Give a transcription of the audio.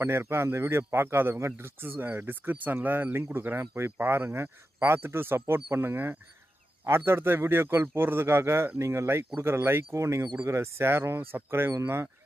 பண்ணியிருப்பேன். அந்த வீடியோ பார்க்காதவங்க டிஸ்கிரிப்ஷனில் லிங்க் கொடுக்குறேன், போய் பாருங்கள். பார்த்துட்டு சப்போர்ட் பண்ணுங்கள். அடுத்தடுத்த வீடியோக்கள் போடுறதுக்காக நீங்கள் லைக் கொடுக்குற லைக்கும் நீங்கள் கொடுக்குற ஷேரும் சப்ஸ்கிரைபும் தான்.